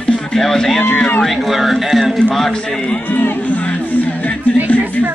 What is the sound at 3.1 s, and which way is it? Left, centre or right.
Music, left.